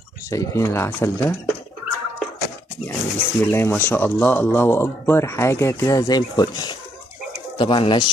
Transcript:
شايفين العسل ده؟ يعني بسم الله ما شاء الله، الله أكبر، حاجة كده زي الفل. طبعا العش.